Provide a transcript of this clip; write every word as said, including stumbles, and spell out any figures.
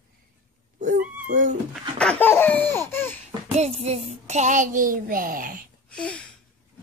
Woo woo. This is teddy bear.